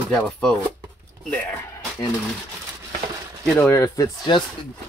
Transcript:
To have a fold there, and then get over here, it fits just.